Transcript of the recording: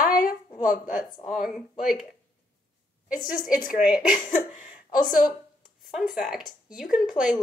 I love that song. Like, it's great. Also, fun fact, you can play